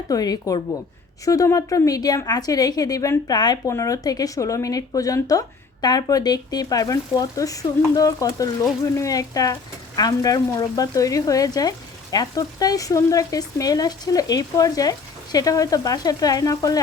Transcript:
তৈরি করব। শুধুমাত্র মিডিয়াম আঁচে রেখে দিবেন প্রায় 15 থেকে 16 মিনিট পর্যন্ত। তারপর দেখতেই পারবেন কত সুন্দর, কত লোভনীয় একটা আমড়ার মোরব্বা তৈরি হয়ে যায়। এতটাই সুন্দর একটা স্মেল আসছিল এই পর্যায়ে, সেটা হয়তো বাসায় ট্রাই না করলে।